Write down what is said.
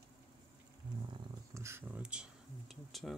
Let me show it in detail.